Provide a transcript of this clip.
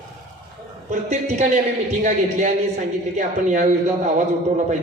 प्रत्येक ठिकाणी आम्ही मिटिंगा घेतल्या आणि सांगितले की आपण या विरोधात आवाज उठवला पाहिजे.